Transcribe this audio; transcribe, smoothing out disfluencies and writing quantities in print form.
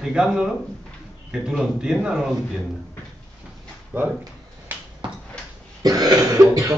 Explicándolo, que tú lo entiendas o no lo entiendas. ¿Vale?